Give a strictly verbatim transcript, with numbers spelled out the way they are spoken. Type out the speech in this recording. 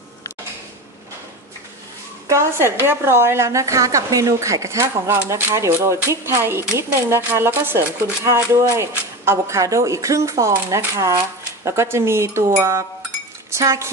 ก็เสร็จเรียบร้อยแล้วนะคะกับเมนูไข่กระทะของเรานะคะ เดี๋ยวโรยพริกไทยอีกนิดนึงนะคะ แล้วก็เสริมคุณค่าด้วยอะโวคาโดอีกครึ่งฟองนะคะ แล้วก็จะมีตัว ชาเขียว